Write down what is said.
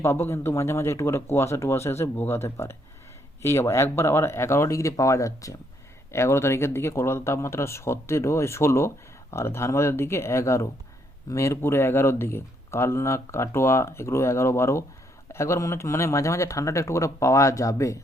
পাবো, কিন্তু মাঝে মাঝে একটু করে কুয়াশা টুয়াশা এসে ভোগাতে পারে। এই আবার একবার আবার 11 ডিগ্রি পাওয়া যাচ্ছে 11 তারিখের দিকে। কলকাতার তাপমাত্রা 17, 16, আর ধানবাদের দিকে 11, মেহেরপুরে 11-র দিকে, কালনা, কাটোয়া এগুলো 11, 12। একবার মনে হচ্ছে মানে মাঝে মাঝে ঠান্ডাটা একটু করে পাওয়া যাবে।